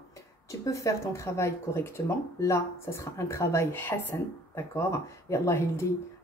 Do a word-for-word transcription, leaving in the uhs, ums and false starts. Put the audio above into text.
Tu peux faire ton travail correctement. Là, ça sera un travail حسن, d'accord? Et Allah, il dit.